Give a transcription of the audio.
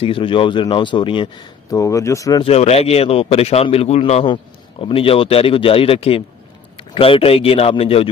के through jobs announce हो रही हैं। तो अगर जो स्टूडेंट्स जो रह गए हैं तो परेशान बिल्कुल ना हो, अपनी जो वो तैयारी को जारी रखें। Try try again आपने जो।